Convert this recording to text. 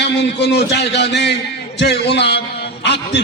এমন কোনো জায়গা নেই যে ওনার আর্থিক।